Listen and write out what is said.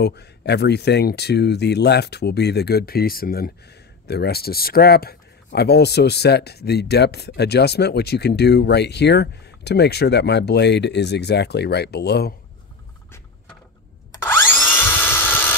Everything to the left will be the good piece, and then the rest is scrap. I've also set the depth adjustment, which you can do right here to make sure that my blade is exactly right below.